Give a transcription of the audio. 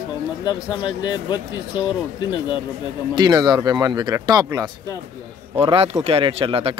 मतलब समझ ले 3200 और 3000 रुपए का मन। 3000 रुपये मन बिक रहा है, top class. Top class. और रात को क्या रेट चल रहा था?